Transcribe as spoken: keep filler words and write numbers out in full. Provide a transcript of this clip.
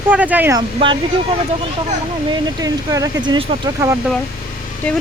পরে যাই না, বারবিকিউ করে যখন তখন মনে হয় মেরিনেট টেরিনেট করে রাখে জিনিসপত্র, খাবার দাবার। টেবিল।